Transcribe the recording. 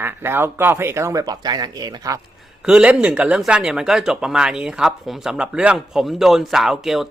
แล้วก็พระเอกก็ต้องไปปลอบใจนางเอกนะครับ คือเล่มหนึ่งกับเรื่องสั้นเนี่ยมันก็จบประมาณนี้นะครับผมสำหรับเรื่องผมโดนสาวเกล